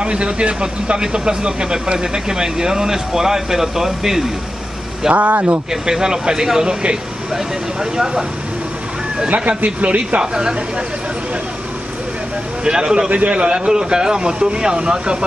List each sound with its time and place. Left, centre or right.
0.0 s speech: right; by 4.2 s centre
5.1 s speech: right
5.7 s speech: centre
9.3 s a man's voice: right
12.6 s speech: right
13.1 s speech: right